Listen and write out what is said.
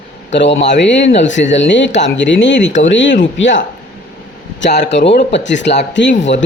કરવામાં આવેલી નલ સે જલની કામગીરીની રિકવરી રૂપિયા 4 કરોડ 25 લાખથી વધુ.